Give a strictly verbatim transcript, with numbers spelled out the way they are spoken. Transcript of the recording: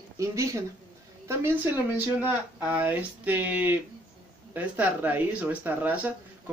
Indígena. También se le menciona a, este, a esta raíz o esta raza.